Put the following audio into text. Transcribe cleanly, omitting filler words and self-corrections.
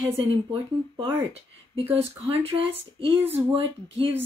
Has an important part because contrast is what gives